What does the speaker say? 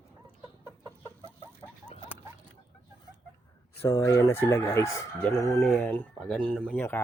So ayan na sila guys. Diyan na muna yan. Pag ano naman yan.